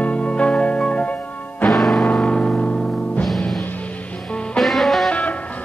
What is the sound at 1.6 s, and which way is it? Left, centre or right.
Music, centre.